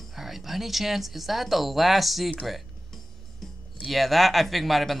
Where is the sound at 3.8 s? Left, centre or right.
Centre.